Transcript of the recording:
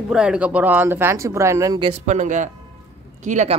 புறா எடுக்க போகிறோம். அந்த ஃபேன்சி புறா என்னன்னு கெஸ் பண்ணுங்கள் கீழே.